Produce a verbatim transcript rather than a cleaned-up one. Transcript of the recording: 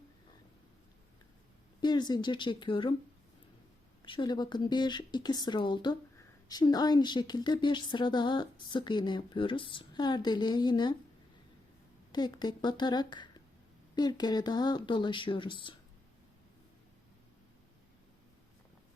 Bir zincir çekiyorum. Şöyle bakın, bir iki sıra oldu. Şimdi aynı şekilde bir sıra daha sık iğne yapıyoruz. Her deliğe yine tek tek batarak bir kere daha dolaşıyoruz.